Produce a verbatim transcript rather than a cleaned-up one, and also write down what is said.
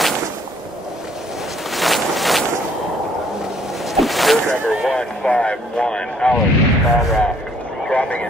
Number one five one, Alex Rock, dropping.